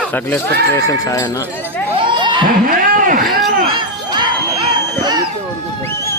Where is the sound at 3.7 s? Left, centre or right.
Centre.